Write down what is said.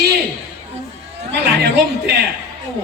มาหลายอารมณ์แท้